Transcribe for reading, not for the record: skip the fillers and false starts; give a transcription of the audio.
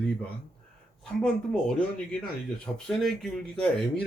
2번. 3번도 뭐 어려운 얘기는 아니죠. 접선의 기울기가 m이.